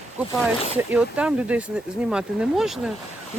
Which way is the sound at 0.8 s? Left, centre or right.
Centre.